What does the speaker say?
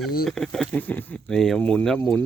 นี่หมุนครับหมุน